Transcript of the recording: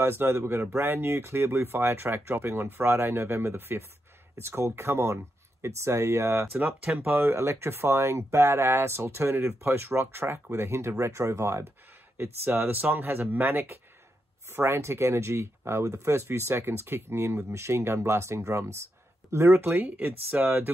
Guys know that we've got a brand new Clearblue Fire track dropping on Friday, November the 5th. It's called Come On. It's an up-tempo, electrifying, badass, alternative post-rock track with a hint of retro vibe. The song has a manic, frantic energy with the first few seconds kicking in with machine gun blasting drums. Lyrically, it's